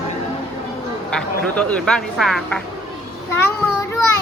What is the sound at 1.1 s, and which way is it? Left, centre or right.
Speech, centre.